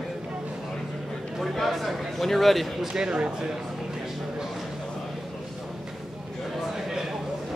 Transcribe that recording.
When you're ready, who's Gatorade too?